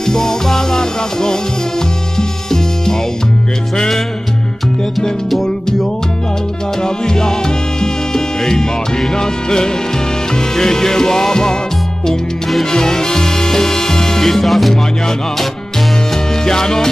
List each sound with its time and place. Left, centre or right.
0.0 s music: centre
6.8 s music: left
12.7 s music: left; by 14.8 s centre
16.4 s music: centre